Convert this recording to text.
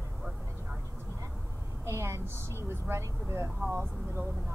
An orphanage in Argentina, and she was running through the halls in the middle of the night.